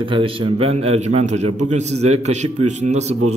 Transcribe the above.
Kardeşlerim, ben Ercüment Hoca. Bugün sizlere kaşık büyüsünün nasıl bozulur